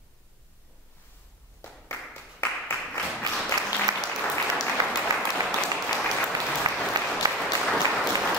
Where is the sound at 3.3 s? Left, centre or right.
Right.